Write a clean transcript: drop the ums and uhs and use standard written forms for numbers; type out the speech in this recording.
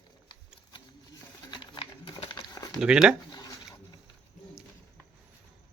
Dukhise ne?